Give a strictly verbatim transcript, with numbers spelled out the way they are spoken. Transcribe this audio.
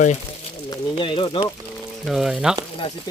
ย อันนี้ใหญ่โลดเนาะ เลยเนาะ น่าสิ